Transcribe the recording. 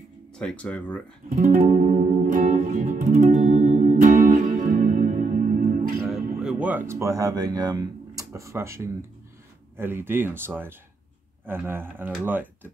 Takes over it. It works by having a flashing LED inside and a light.